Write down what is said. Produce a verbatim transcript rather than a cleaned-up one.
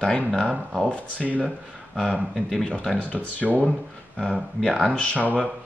Deinen Namen aufzähle, ähm, indem ich auch deine Situation äh, mir anschaue.